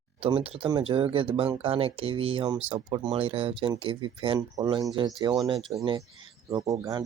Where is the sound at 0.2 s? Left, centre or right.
Centre.